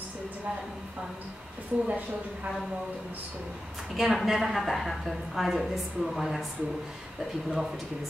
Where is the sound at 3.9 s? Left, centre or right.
Centre.